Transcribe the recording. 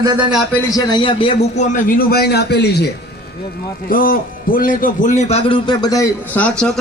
દાદાને આપેલી છે ને અહીંયા બે બુકો અમે વિનુભાઈને આપેલી છે. તો ફૂલની પાઘડી રૂપે બધા સાથ સહકાર.